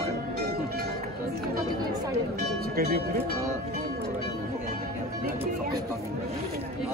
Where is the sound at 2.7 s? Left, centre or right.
Right.